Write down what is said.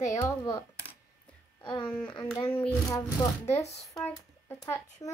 They are, but and then we have got this frag attachment.